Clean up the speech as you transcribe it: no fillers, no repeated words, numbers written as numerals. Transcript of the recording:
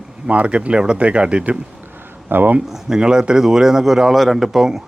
മാർക്കറ്റിൽ എവിടത്തേക്ക് കാട്ടിയിട്ടും. അപ്പം നിങ്ങൾ ഇത്തിരി ദൂരെ നിന്നൊക്കെ ഒരാൾ രണ്ടിപ്പം.